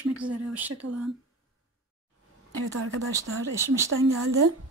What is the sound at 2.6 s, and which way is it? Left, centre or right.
Speech, right.